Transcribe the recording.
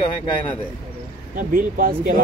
अशें कांय ना तें. बील पास केला.